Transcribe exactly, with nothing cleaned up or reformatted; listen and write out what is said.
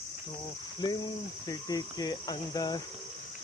तो film city के अंदर।